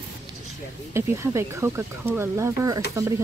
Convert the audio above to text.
If you have a Coca-Cola lover or somebody who